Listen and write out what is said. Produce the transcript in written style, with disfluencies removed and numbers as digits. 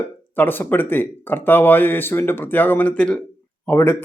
തടസ്സപ്പെടുത്തി കർത്താവായ യേശുവിന്റെ പ്രത്യാഗമനത്തിൽ അവിടുത്തെ.